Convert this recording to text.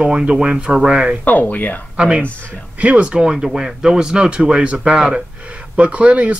Going to win for Ray. Oh, yeah. I mean, he was going to win. There was no two ways about it. But Clint.